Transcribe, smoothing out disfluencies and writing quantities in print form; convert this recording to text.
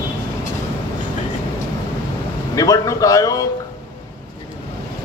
निवडणूक आयोग.